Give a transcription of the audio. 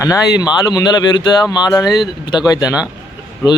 అన్న, ఇది మాలు ముందర పెరుగుతుందా? మాలు అనేది తక్కువ అవుతుందా రోజు?